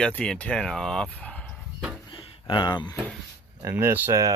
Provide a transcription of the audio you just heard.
Got the antenna off, and this